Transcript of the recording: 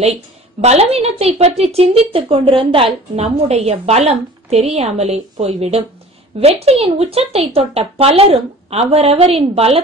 பலவீனத்தை பற்றி சிந்தித்துக் கொண்டிருந்தால் நம்முடைய பலம் தெரியாமலே போய்விடும். வெற்றியின் உச்சத்தை தொட்ட பலரும் அவரவரின் பல.